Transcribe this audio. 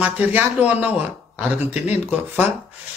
Materialy eo anao a, araka ny teneniko a, fa.